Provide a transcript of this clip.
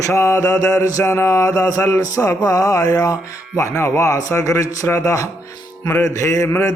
ദർശനാദസൽസപായ വനവാസകൃച്ഛ്രത മൃധേ.